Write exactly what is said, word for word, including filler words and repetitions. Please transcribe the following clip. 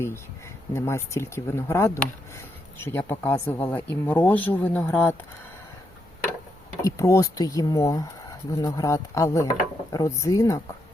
Нема стільки винограду, що я показувала і морожу виноград, і просто їмо виноград, але родзинок.